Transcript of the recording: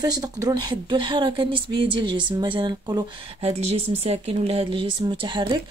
كيفاش نقدروا نحددوا الحركة النسبية ديال الجسم؟ مثلا نقولوا هذا الجسم ساكن ولا هذا الجسم متحرك.